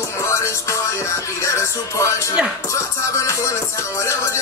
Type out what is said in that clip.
Yeah.